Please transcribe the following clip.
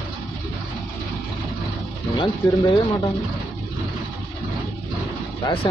இவங்கெல்லாம் திருந்தவே மாட்டாங்க.